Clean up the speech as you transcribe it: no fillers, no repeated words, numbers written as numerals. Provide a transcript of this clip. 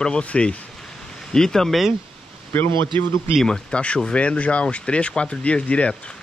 Pra vocês. E também pelo motivo do clima, tá chovendo já há uns 3, 4 dias direto.